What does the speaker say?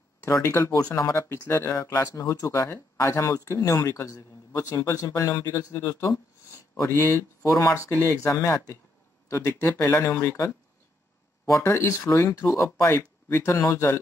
Theoretical portion हमारा पिछले class में हो चुका है, आज हम उसके न्यूमेरिकल्स देखेंगे। बहुत simple simple numericals थे दोस्तों, और ये 4 मार्क्स के लिए एग्जाम में आते हैं। तो देखते हैं पहला numerical. Water is flowing through a pipe with a nozzle.